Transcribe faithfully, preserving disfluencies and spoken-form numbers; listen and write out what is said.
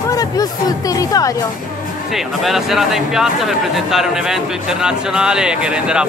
Ancora più sul territorio. Sì, una bella serata in piazza per presentare un evento internazionale che renderà